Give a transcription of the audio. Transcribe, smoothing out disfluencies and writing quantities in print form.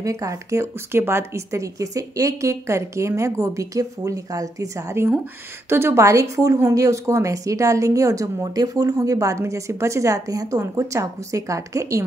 में काट के उसके बाद इस तरीके से एक एक करके मैं गोभी के फूल निकालती जा रही हूँ। तो जो बारीक फूल होंगे उसको हम ऐसे ही डाल लेंगे और जो मोटे फूल होंगे बाद में जैसे बच जाते हैं तो उनको चाकू से काट के।